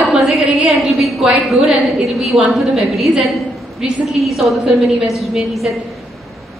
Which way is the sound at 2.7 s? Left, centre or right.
Centre.